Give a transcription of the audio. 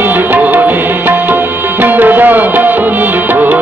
ভরে দিল রাত সুনীল।